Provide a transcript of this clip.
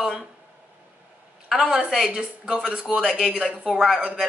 I don't want to say just go for the school that gave you like the full ride or the better.